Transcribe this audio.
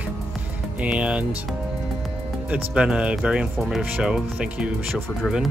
And it's been a very informative show. Thank you, Chauffeur Driven.